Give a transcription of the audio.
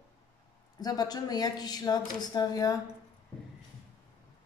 Zobaczymy, jaki ślad zostawia.